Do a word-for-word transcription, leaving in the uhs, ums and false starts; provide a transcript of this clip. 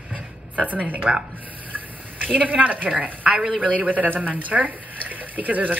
So that's something to think about. Even if you're not a parent, I really related with it as a mentor because there's a